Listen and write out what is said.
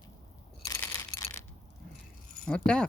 Отак.